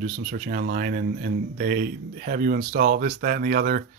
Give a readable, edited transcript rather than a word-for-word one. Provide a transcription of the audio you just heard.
Do some searching online, and they have you install this, that, and the other.